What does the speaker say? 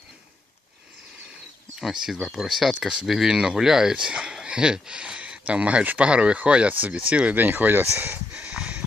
Ось ці два поросятка собі вільно гуляють. Там мають шпару і ходять собі, цілий день ходять.